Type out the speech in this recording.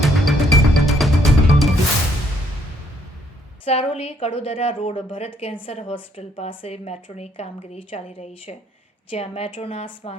Saroli Kadodara road Bharat cancer hospital પાસે મેટ્રોની કામગીરી ચાલી રહી છે, જ્યાં મેટ્રોના.